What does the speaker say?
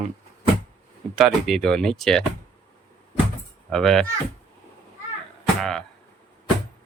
ઉતારી દીધો નીચે. હવે હા.